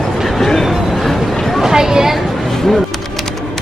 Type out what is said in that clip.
海盐。